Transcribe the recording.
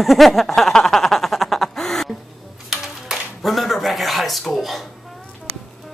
Remember back at high school.